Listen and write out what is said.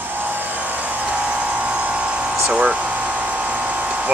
So we're